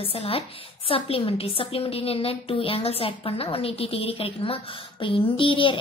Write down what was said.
Are supplementary. Supplementary என்ன? Two angles add பண்ணால் 180 degree கிடைக்கணுமா? இப்போ இன்டீரியர்.